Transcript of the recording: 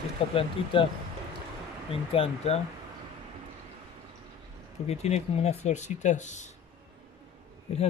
Esta plantita me encanta porque tiene como unas florcitas.